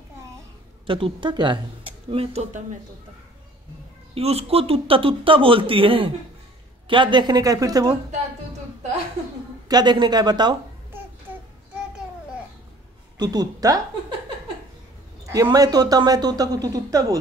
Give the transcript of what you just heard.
तो तुत्ता क्या है? मैं तोता, मैं तोता। ये उसको तुत्ता तुत्ता बोलती है। क्या देखने का है फिर से वो? तुत्ता, तू तुत्ता। क्या देखने का है बताओ? तू तुत्ता। ये मैं तोता, मैं तोता को तू तुत्ता बोल।